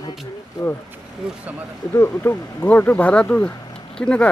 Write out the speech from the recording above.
Etu ghor tu bhara tu kineka?